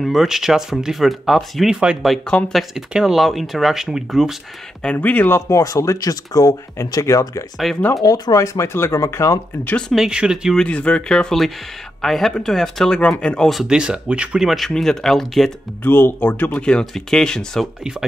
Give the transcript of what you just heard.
Merge chats from different apps unified by context. It can allow interaction with groups and really a lot more. So let's just go and check it out, guys. I have now authorized my Telegram account, and just make sure that you read this very carefully. I happen to have Telegram and also Disser, which pretty much means that I'll get dual or duplicate notifications. So if I